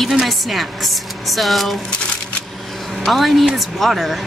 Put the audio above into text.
Even my snacks. So all I need is water.